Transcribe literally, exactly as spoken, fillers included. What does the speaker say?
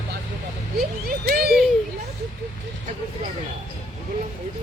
করতে পারবে না। বললাম।